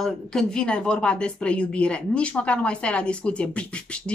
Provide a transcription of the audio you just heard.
Când vine vorba despre iubire. Nici măcar nu mai stai la discuție.